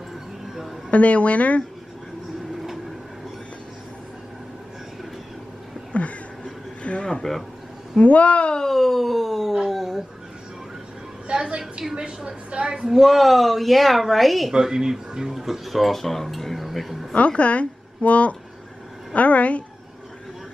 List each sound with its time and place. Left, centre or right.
0.8 s a woman's voice: left
5.9 s a sound: left
7.3 s speech: centre
8.0 s a woman's voice: left
8.5 s speech: centre
11.3 s a woman's voice: centre
13.0 s speech: centre
14.5 s speech: centre
15.3 s speech: centre
17.1 s a woman's voice: left